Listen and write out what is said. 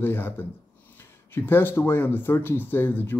They happened. She passed away on the 13th day of the Jewish